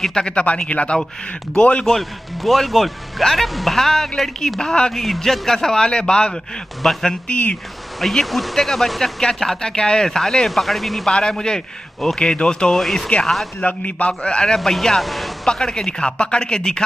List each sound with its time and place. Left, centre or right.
0.0 s a man's voice: left
1.9 s speech: centre
4.6 s speech: centre
4.9 s speech: centre; by 6.4 s left
6.8 s speech: centre
7.2 s a man's voice: left
8.0 s speech: centre
11.1 s speech: centre
12.7 s speech: centre
13.6 s a man's voice: left
14.4 s speech: centre
15.4 s speech: centre